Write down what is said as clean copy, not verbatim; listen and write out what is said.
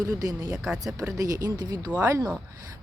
Людини, яка це передає індивідуально.